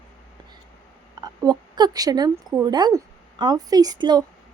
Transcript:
ఒక్క క్షణం కూడా ఆఫీస్లో.